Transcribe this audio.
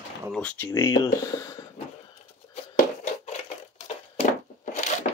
A los chivillos.